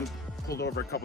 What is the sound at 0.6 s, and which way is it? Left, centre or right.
Speech, left.